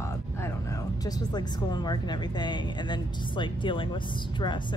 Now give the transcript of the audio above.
I don't know, just with like school and work and everything, and then just like dealing with stress.